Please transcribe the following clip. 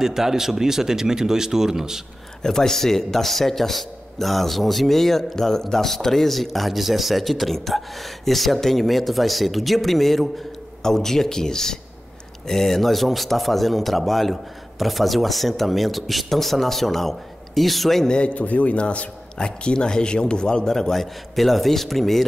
Detalhes sobre isso, atendimento em dois turnos. Vai ser das 7 às 11h30, das 13 às 17h30. Esse atendimento vai ser do dia 1º ao dia 15. Nós vamos estar fazendo um trabalho para fazer o assentamento Estância Nacional. Isso é inédito, viu, Inácio? Aqui na região do Vale do Araguaia. Pela vez primeira.